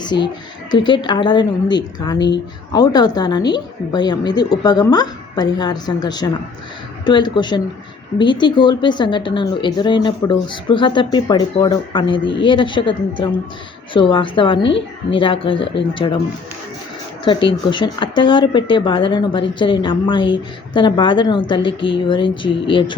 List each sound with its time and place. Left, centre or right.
0.0 s a woman's voice: centre
17.2 s speech: left